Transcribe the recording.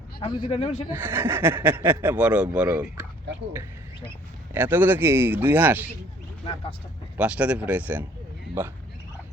আপনি যেটা নেবেন সেটা। বড় হোক, বড় হোক। এতগুলো কি দুই হাঁস? না, পাঁচটা। পাঁচটাতে ফুটাইছেন, বাহ।